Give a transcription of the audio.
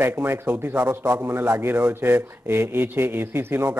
પેકમાં એક સૌથી સારો સ્ટોક મને લાગી રહ્યો છે એ છે એસીસીનો.